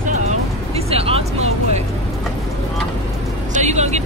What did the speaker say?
So, he said Ultima what? So you gonna get